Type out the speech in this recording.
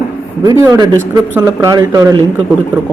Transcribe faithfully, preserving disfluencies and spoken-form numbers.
வீடியோட டிஸ்கிரிப்ஷனில் ப்ராடக்ட்டோட லிங்க் கொடுத்துருக்கோம்.